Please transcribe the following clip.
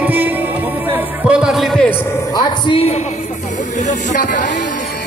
Πρωταθλητές. Άξιοι.